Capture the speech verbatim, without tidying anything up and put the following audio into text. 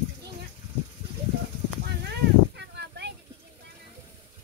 Panas, labai dibikin panas.